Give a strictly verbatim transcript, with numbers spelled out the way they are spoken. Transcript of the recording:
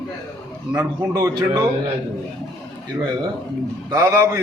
నడుపుకుంటూ వచ్చిండు. ఇరవై ఐదు దాదాపు.